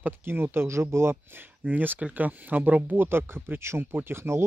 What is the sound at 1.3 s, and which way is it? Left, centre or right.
Speech, right.